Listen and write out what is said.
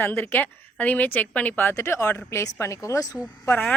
தந்திருக்கேன். அதையுமே செக் பண்ணி பார்த்துட்டு ஆர்டர் ப்ளேஸ் பண்ணிக்கோங்க. சூப்பரான.